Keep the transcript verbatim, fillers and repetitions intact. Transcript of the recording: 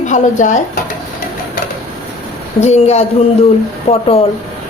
ভালো যায়, ঝিঙ্গা, ধুন্দুল, পটল।